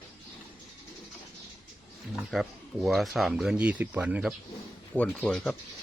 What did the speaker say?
นี่ครับวัว3 เดือน 20 วันนะครับ อ้วนสวยครับ